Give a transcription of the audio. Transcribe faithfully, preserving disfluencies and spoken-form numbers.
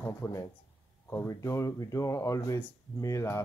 Component, because we don't we don't always mill our.